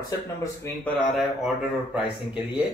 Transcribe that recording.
WhatsApp number screen पर आ रहा है ऑर्डर और प्राइसिंग के लिए।